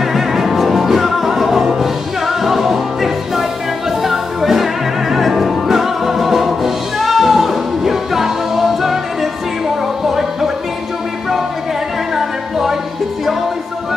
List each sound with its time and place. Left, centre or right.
0.0 s music: centre
12.2 s music: centre